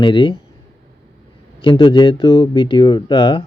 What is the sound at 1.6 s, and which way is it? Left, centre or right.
A man's voice, left.